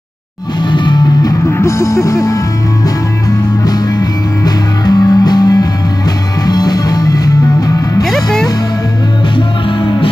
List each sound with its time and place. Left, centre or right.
0.6 s music: left
1.5 s music: left
3.6 s music: left
8.0 s music: centre